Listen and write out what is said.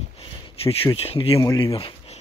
Чуть-чуть. Где мой ливер?